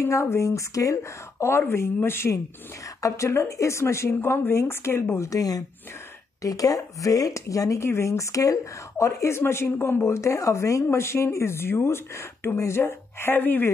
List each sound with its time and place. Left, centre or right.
0.0 s speech: left
1.4 s speech: left
6.4 s speech: left